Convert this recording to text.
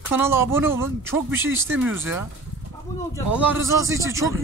Kanala abone olun. Çok bir şey istemiyoruz ya. Abone olacak. Allah rızası için çok.